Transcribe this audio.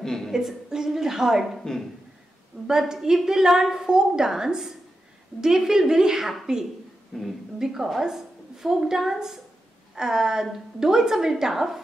It's a little bit hard. But if they learn folk dance, they feel very happy because folk dance, though it's a very tough.